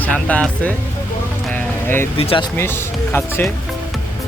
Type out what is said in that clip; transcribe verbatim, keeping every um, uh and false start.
শান্তা আছে, হ্যাঁ, এই দুই চাশমিশ খাচ্ছে।